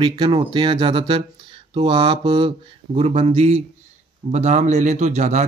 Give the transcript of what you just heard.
American होते हैं ज़्यादातर, तो आप गुरबंदी बादाम ले लें तो ज़्यादा।